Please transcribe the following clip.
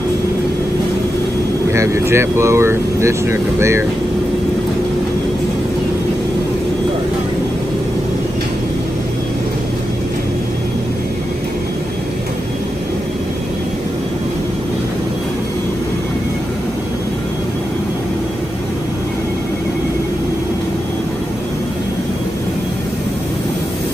You have your jet blower, conditioner, conveyor.